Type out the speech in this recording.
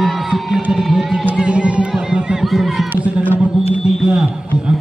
Maksudnya tadi gocekan dari nomor punggung 14 tapi kurang sukses dari nomor punggung 3.